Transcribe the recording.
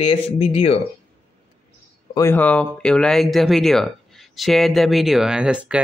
This video. We hope you like the video. Share the video and subscribe.